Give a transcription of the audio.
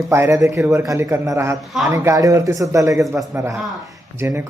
पायऱ्या देखील वर खाली करणार आहात आणि गाडीवरती सुद्धा लगेच बसणार आहात, जेणेकरून.